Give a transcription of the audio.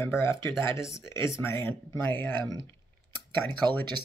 Remember after that is my gynecologist.